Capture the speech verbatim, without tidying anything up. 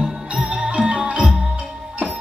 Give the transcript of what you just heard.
(no speech)